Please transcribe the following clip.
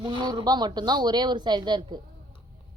300 ரூபாய் மட்டும்தான். ஒரே ஒரு saree தான் இருக்குது.